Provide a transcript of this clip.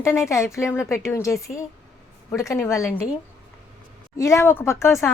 మంటనైతే high ఫ్లేమ్లో పెట్టి ఉంచేసి ఉడకనివ్వాలండి. ఇలా ఒక పక్క.